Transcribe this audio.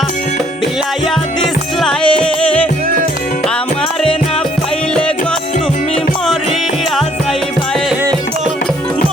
বিলাইয়া দিসলায়ে, আমারে না পাইলে গো তুমি মরিয়া যাইবাए গো।